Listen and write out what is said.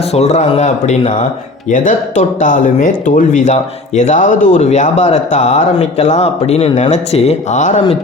சொல்கிறாங்க அப்படின்னா, எதை தொட்டாலுமே தோல்வி தான். ஏதாவது ஒரு வியாபாரத்தை ஆரம்பிக்கலாம் அப்படின்னு நினச்சி.